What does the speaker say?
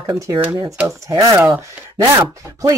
Welcome to Romanceville's Tarot. Now, please.